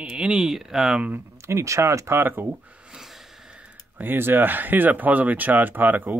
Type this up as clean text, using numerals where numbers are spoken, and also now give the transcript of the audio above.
Any charged particle. Here's our positively charged particle.